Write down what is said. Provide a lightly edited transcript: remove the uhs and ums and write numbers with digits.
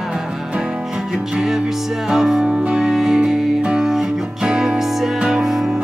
You give yourself away. You give yourself.